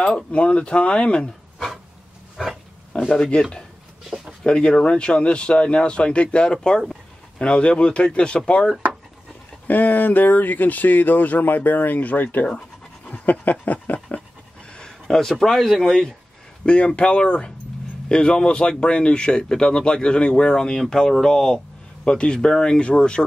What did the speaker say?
Out one at a time, and I got to get a wrench on this side now so I can take that apart. And I was able to take this apart, and there you can see those are my bearings right there. Surprisingly, the impeller is almost like brand new shape. It doesn't look like there's any wear on the impeller at all, but these bearings were